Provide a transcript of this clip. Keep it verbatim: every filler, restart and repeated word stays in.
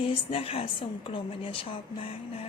สนะคะทรงกลมอันนี้ชอบมากนะ